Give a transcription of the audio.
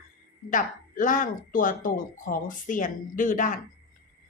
ดับล่างตัวตรงของเซียนดื้อด้าน